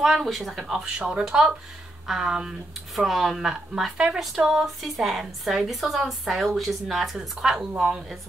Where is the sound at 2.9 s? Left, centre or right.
Centre.